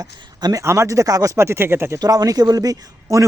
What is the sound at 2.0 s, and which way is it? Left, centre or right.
Speech, right.